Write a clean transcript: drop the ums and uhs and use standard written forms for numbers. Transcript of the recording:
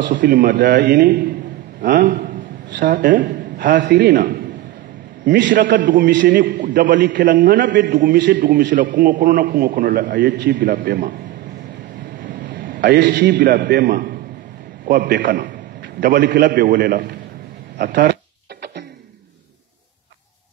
Fil madaini hasirina. Misira ka dugu misɛnni dabalikɛla ŋana bɛ dugu misɛn la, kungo kɔnɔna kungo kɔnɔ la. A ye ci bila bɛɛ ma, a ye ci bila bɛɛ ma ko a bɛɛ ka na. Dabalikɛla bɛɛ welela, a taara.